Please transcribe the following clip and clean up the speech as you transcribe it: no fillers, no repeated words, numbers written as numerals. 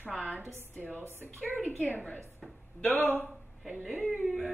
Trying to steal security cameras. Duh. Hello.